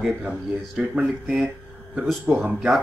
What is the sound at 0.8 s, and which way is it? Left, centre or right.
Speech, right.